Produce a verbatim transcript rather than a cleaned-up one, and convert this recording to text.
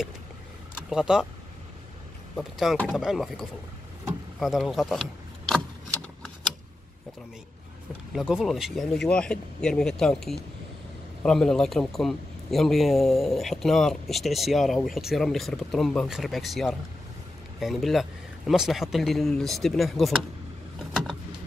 الغطاء باب التانكي طبعا ما في قفل، هذا الغطاء يطلع معي لا قفل ولا شيء. يعني لو يجي واحد يرمي في التانكي رمل الله يكرمكم، يرمي يحط نار يشتعل السيارة، أو يحط في رمل يخرب الطرمبة ويخرب عليك السيارة. يعني بالله المصنع حط لي الاستبنة قفل.